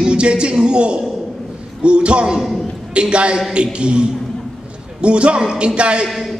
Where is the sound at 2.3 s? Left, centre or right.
Centre.